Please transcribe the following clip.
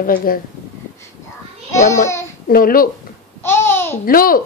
Clever girl. One more. No, look. Look.